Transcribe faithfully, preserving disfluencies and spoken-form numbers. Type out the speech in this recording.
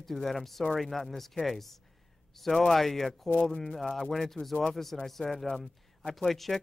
Do that. I'm sorry, not in this case. So I uh, called him. Uh, I went into his office and I said, um, I play chicken.